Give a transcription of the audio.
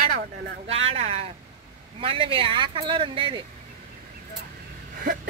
గాడ ఒకటేనా? గాడ మనవి ఆ కలర్ ఉండేది.